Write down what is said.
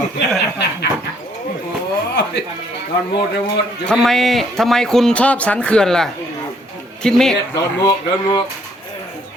โอ้ย นอนหมดหมด ทำไมคุณชอบสันเขื่อนล่ะ ทิดเมฆ โดนหมวกโดนหมวก